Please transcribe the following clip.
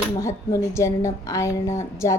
మహాత్ముని జననం ఆయన.